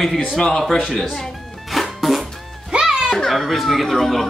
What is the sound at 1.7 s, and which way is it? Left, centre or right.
Music, centre.